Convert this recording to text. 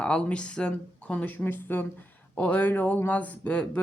Almışsın, konuşmuşsun. O öyle olmaz.